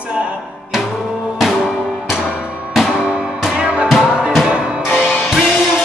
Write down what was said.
Everybody.